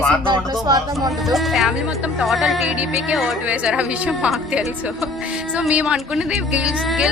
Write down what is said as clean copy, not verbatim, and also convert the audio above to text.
దాంట్లో స్వార్థం ఉండదు. ఫ్యామిలీ మొత్తం టోటల్ టీడీపీకే ఓటు వేశారు, ఆ విషయం మాకు తెలుసు. సో మేము అనుకున్నది.